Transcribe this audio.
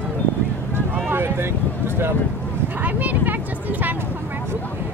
I'm good, thank you. Just having. I made it back just in time to come back.